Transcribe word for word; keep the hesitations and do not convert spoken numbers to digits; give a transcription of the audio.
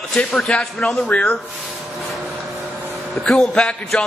The taper attachment on the rear, the coolant package on